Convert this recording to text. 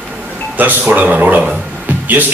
ತರ್ಸ್ಕೊಡೋಣ, ನೋಡೋಣ ಎಷ್ಟು.